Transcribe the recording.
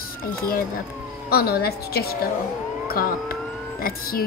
I hear the... Oh no, that's just a cop. That's